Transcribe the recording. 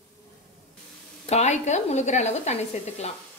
காய்க்கு முழுகிற அளவு தண்ணி சேர்த்துக்கலாம்.